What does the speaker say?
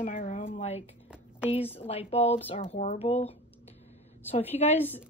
In my room, like, these light bulbs are horrible. So if you guys